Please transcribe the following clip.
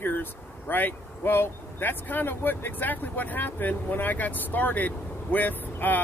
Right? Well, that's kind of exactly what happened when I got started with